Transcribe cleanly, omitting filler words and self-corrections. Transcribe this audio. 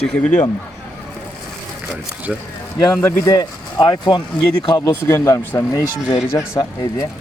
Çekebiliyor musun? Gayet güzel. Yanında bir de iPhone 7 kablosu göndermişler. Ne işimize yarayacaksa hediye.